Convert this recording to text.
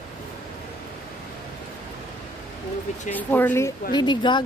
For Lady Gaga.